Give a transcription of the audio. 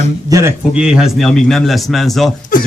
Gyerek fog éhezni, amíg nem lesz menza.